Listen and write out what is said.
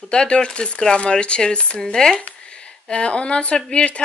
Bu da 400 gram var içerisinde. Ondan sonra bir